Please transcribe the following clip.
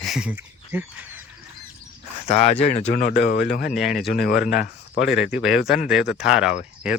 તો આ જોઈને જૂનો ઓલું હે ને, એની જૂની વરના પડી રહી હતી. ભાઈ, એવું તો નથી, એવું તો થાર આવે. એવું.